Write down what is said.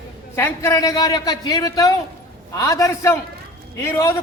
శంకరన్న గారి యొక్క జీవితం ఆదర్శం. ఈ రోజు.